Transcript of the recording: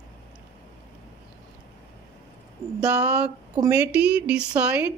The committee decided.